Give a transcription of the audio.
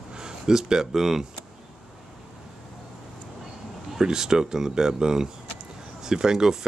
This baboon. Pretty stoked on the baboon. See if I can go